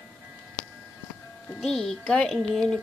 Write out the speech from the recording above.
There you go, and you're going to